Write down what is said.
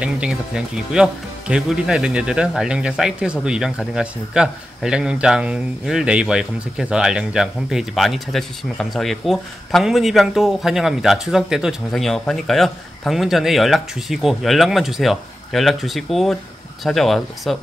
알량농장에서 분양 중이고요. 개구리나 이런 애들은 알량농장 사이트에서도 입양 가능하시니까 알량농장을 네이버에 검색해서 알량농장 홈페이지 많이 찾아주시면 감사하겠고, 방문 입양도 환영합니다. 추석 때도 정상 영업하니까요. 방문 전에 연락 주시고, 연락만 주세요. 연락 주시고 찾아와서.